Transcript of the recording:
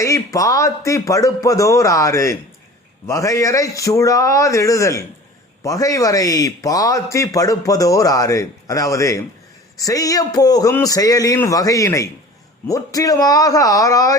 பாத்தி படுப்பதோர் ஆறு, வகையறைச் சூழாதெழுதல் பகைவரை பாத்தி படுப்பதோர் ஆறு. அதாவது செய்ய போகும் செயலின் வகையினை முற்றிலுமாக ஆராய்.